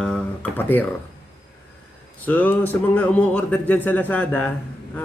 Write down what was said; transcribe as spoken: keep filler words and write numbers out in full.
Kapatir. So, sa mga umu-order dyan sa Lazada,